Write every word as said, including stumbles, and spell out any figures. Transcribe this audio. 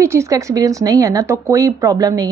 भी चीज़ का एक्सपीरियंस नहीं है ना तो कोई प्रॉब्लम नहीं।